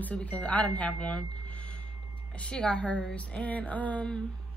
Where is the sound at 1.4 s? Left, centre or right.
Centre.